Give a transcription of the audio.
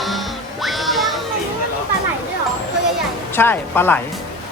ปลาไหลด้วยเหรอตัวใหญ่ ใช่ปลาไหล